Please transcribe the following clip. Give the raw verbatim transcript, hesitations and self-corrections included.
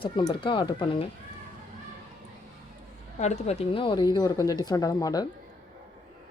WhatsApp நம்பருக்கு order பண்ணுங்கள். அடுத்து பார்த்திங்கன்னா ஒரு இது ஒரு கொஞ்சம் டிஃப்ரெண்ட்டான மாடல்.